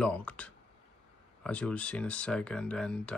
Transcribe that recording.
Locked, as you'll see in a second, and